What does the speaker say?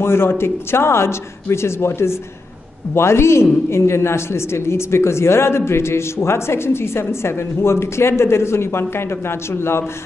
Homoerotic charge, which is what is worrying Indian nationalist elites, because here are the British who have Section 377, who have declared that there is only one kind of natural love.